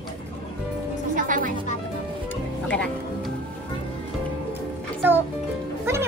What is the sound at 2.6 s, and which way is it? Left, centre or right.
Speech, centre.